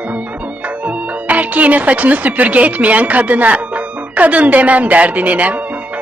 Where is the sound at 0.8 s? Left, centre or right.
Right.